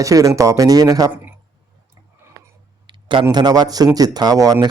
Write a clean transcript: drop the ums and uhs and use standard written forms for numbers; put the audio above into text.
ชื่อดังต่อไปนี้นะครับ กันธนวัฒน์ซึ้งจิตถาวรนะ